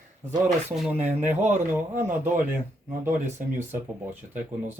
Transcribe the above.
Зараз воно не гарно, а надалі самі все побачите, як воно.